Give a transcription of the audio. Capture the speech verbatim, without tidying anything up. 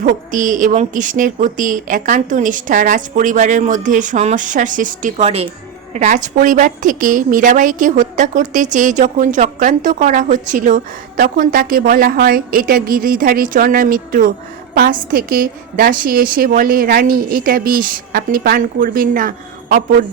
ভক্তি এবং কৃষ্ণের প্রতি একান্ত নিষ্ঠা রাজপরিবারের মধ্যে সমস্যার সৃষ্টি করে। রাজপরিবার থেকে মীরাবাইকে হত্যা করতে চেয়ে যখন চক্রান্ত করা হচ্ছিল, তখন তাকে বলা হয়, এটা গিরিধারী চরণামৃত। পাশ থেকে দাসী এসে বলে, রানী, এটা বিষ, আপনি পান করবেন না। অপর।